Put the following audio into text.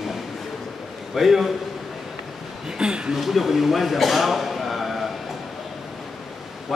Kwa hiyo tumekuja kwenye uwanja ambao.